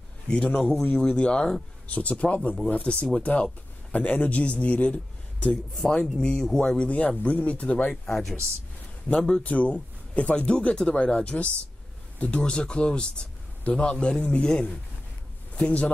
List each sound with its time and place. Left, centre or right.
0.3 s a man's voice: left
6.9 s speech: left
8.0 s speech: centre
9.4 s speech: left